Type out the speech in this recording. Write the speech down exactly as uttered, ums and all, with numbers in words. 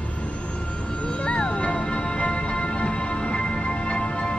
No.